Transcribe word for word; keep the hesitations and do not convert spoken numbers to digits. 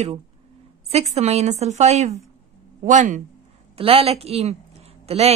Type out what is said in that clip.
ستة minus ال خمسة واحد. طلع لك إيه؟ طلع.